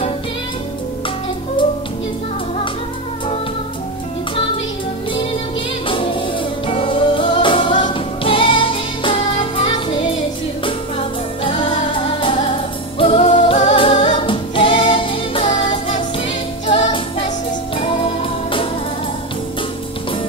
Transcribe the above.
And ooh, you taught me the meaning of giving. Oh, heaven must have sent you from above. Oh, heaven must have sent your precious love.